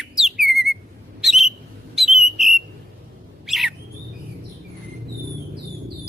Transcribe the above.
(no speech)